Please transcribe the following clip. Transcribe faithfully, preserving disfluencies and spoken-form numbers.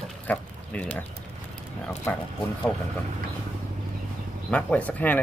ครับนี่อ่ะ เอาปากมาคนเข้ากันก่อน มักไว้สักห้านา